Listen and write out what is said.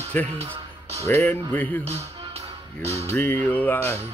When will you realize?